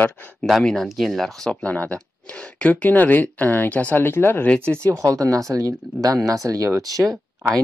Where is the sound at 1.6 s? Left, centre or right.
Left.